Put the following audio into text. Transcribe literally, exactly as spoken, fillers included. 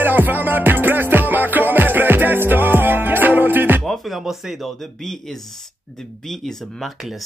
La fama al più presto, ma come pretesto. Se non ti One thing I must say though, the beat is the beat is immaculate.